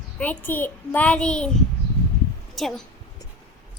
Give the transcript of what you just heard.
અહીંથી બારી જવા.